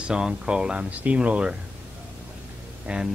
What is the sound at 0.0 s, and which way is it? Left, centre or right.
Speech, centre.